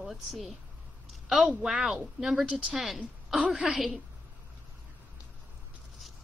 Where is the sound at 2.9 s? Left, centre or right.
Centre.